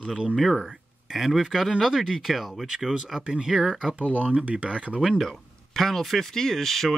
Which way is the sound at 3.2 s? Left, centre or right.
Centre.